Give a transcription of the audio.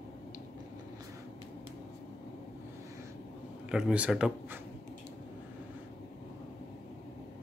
Let me set up.